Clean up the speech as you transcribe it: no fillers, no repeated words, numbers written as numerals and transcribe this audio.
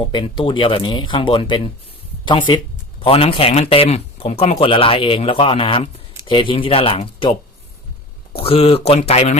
เป็นตู้เดียวแบบนี้ข้างบนเป็น ช่องฟิตพอน้ำแข็งมันเต็ม ผมก็มากดละลายเอง แล้วก็เอาน้ำเททิ้งที่ด้านหลังจบ คือกลไกมันไม่